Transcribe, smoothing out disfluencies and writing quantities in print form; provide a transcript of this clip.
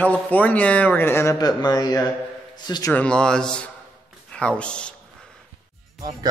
California. We're gonna end up at my sister-in-law's house.